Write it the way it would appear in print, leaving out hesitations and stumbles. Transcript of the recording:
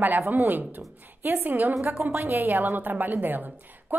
Trabalhava muito. E assim, eu nunca acompanhei ela no trabalho dela.